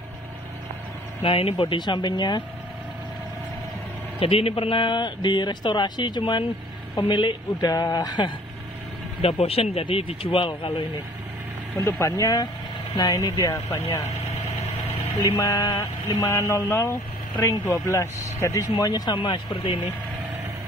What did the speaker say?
Nah, ini bodi sampingnya. Jadi ini pernah direstorasi, cuman pemilik udah bosen, jadi dijual kalau ini. Untuk bannya, nah ini dia bannya 5500 ring 12. Jadi semuanya sama seperti ini.